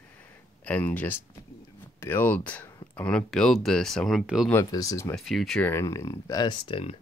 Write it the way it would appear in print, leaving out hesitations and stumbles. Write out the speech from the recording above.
and just build. I want to build this. I want to build my business, my future, and invest. And